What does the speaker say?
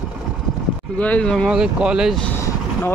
तो गाइस हम आ गए कॉलेज।